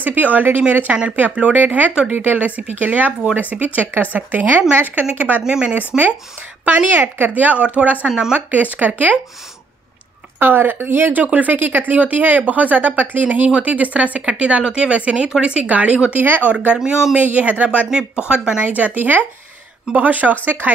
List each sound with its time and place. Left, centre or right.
0.0 s speech: right
5.9 s speech: centre
6.6 s speech: right
10.4 s speech: right
11.1 s speech: right
17.2 s speech: right
17.8 s speech: centre
18.7 s speech: right